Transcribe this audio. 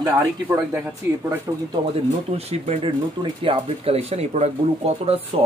আমরা আরেকটি প্রোডাক্ট দেখাচ্ছি। এই প্রোডাক্টটাও কিন্তু আমাদের নতুন শিপমেন্টের নতুন একটি আপডেট কালেকশন। এই প্রোডাক্টগুলো কতটা সফট।